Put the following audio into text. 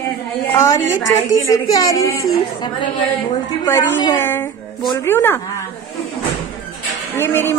और ये छोटी सी प्यारी सी परी है, बोल रही हूँ ना। ये मेरी।